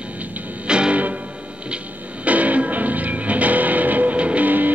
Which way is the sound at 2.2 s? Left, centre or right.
Right.